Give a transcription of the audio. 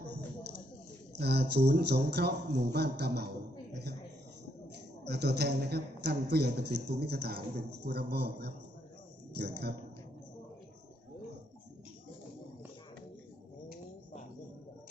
ศูนย์สงเคราะห์หมู่บ้านตาเหมานะครับ ตัวแทนนะครับท่านผู้ใหญ่ประสิทธิ์ภูมิสถานเป็นผู้รับมอบครับ เชิญครับ